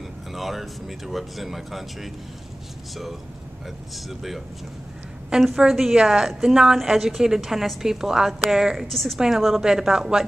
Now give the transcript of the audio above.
An honor for me to represent my country, so this is a big opportunity. And for the non-educated tennis people out there, just explain a little bit about what